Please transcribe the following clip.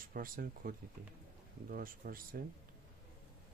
10% ক্ষতিতে, 10%।